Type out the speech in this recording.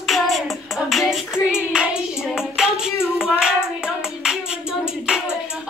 Of this creation. Don't you worry, don't you do it, don't you do it.